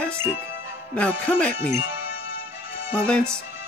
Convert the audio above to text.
Now come at me. My lance.